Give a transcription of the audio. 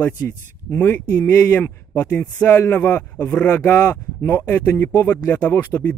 Мы имеем потенциального врага, но это не повод для того, чтобы